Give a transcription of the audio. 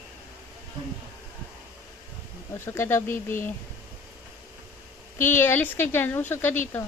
Usog ka daw, bibi. Ki, alis ka dyan. Usog ka dito.